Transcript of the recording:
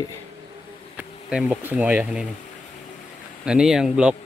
Tembok semua ya ini nih. Nah, ini yang blok.